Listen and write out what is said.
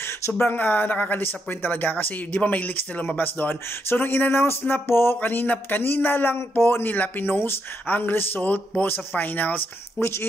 Sobrang nakaka-disappoint talaga kasi di ba may leaks na lumabas doon. So nung in-announce na po, kanina, kanina lang po nila pinost ang result po sa finals, which